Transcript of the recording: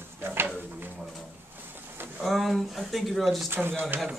got better as the game went along? I think it all just comes down to having